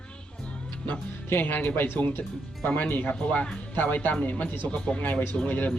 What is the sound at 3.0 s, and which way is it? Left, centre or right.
Speech, left.